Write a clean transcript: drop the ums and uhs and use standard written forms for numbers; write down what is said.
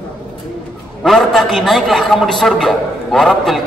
Wartaqi, naiklah kamu di surga. Warattil.